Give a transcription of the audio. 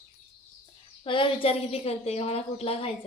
बघा विचार किती करते का मला कुठला खायचा.